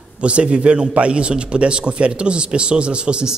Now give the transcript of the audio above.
Você viver num país onde pudesse confiar em todas as pessoas, elas fossem.